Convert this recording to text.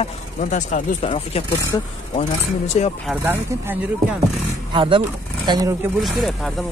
Bundan tashqari, do'stlar, orqa kapotda oynasi menimcha yo pardamikin, tonirovkamikin? Parda, bu tonirovka bo'lishi kerak, parda.